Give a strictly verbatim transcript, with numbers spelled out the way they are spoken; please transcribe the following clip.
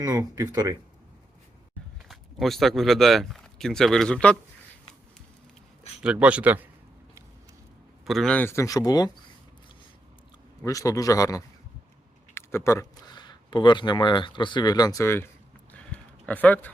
Півтори. Ось так виглядає кінцевий результат. Як бачите, в порівнянні з тим, що було, вийшло дуже гарно. Тепер поверхня має красивий глянцевий ефект.